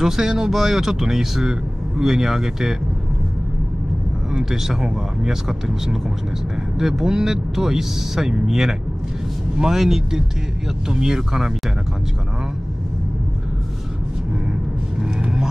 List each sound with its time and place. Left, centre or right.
0.0 s speech: centre
4.3 s speech: centre
15.0 s vehicle: centre